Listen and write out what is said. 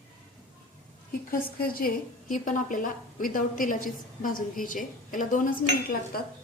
ही खसखस जी आहे ही पण आपल्याला विदाऊट तेलाचीच भाजून घ्यायची आहे. याला 2च मिनिट लागतात.